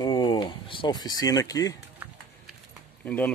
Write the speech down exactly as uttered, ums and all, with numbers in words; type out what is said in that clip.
O, essa oficina aqui, ainda não.